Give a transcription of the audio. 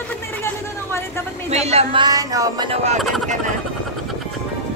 Pag nagregalo daw ng wallet, dapat may May laman. Oh, manawagan ka na.